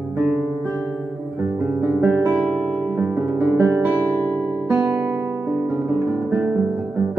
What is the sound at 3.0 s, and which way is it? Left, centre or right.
Music, right.